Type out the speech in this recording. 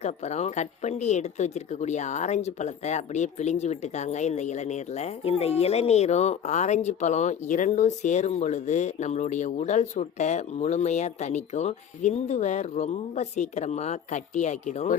அப்புறம் கட் பண்ணி எடுத்து வச்சிருக்கக்கூடிய ஆரஞ்சு பழத்தை அப்படியே பிழிஞ்சு விட்டுக்காங்க இந்த இளநீர்ல. இந்த இளநீரும் ஆரஞ்சு பழம் இரண்டும் சேரும் பொழுது நம்மளுடைய உடல் சூட்டை முழுமையா தணிக்கும். விந்துவை ரொம்ப சீக்கிரமா கட்டியாக்கிடும்.